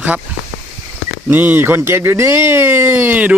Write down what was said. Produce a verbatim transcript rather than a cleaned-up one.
ครับ นี่คนเก็บอยู่นี่ดู